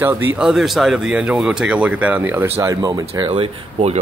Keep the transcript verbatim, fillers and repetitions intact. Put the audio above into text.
Out the other side of the engine. We'll go take a look at that on the other side momentarily. We'll go.